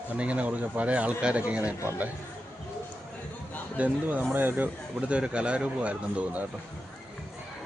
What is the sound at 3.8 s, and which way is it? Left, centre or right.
Speech, right.